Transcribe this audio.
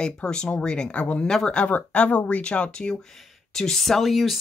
a personal reading. I will never, ever, ever reach out to you to sell you